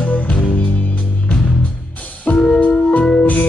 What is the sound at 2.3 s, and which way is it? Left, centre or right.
Music, left.